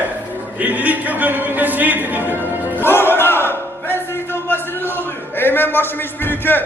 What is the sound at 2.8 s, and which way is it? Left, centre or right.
Battle cry, left.